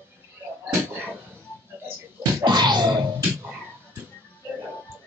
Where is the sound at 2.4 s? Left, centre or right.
Right.